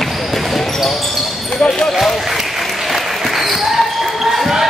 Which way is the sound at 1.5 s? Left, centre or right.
Left.